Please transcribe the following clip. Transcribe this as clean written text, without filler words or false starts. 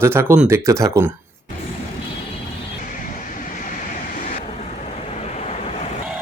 থাকুন, দেখতে থাকুন।